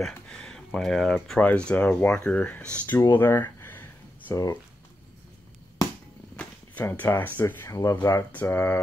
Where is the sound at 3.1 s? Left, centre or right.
Left.